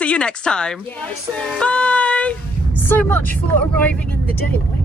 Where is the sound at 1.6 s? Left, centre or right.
Centre.